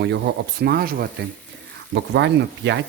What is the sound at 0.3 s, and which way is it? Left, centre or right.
Speech, right.